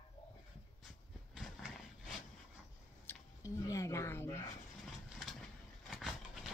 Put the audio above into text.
Jedi.